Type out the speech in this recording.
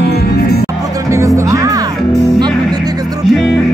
I put the niggas. I put the niggas.